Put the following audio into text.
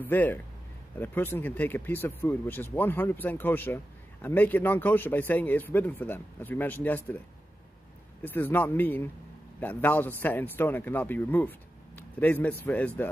There, that a person can take a piece of food which is 100% kosher and make it non-kosher by saying it is forbidden for them, as we mentioned yesterday. This does not mean that vows are set in stone and cannot be removed. Today's mitzvah is the